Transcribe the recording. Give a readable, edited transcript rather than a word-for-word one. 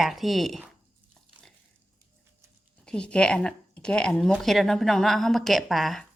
จากที่แกะอันหมกเห็ดแล้วเนาะพี่น้องเนาะเอามาแกะปลา